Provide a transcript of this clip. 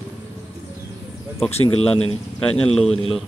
Box singlean ini, kayaknya low ini lur.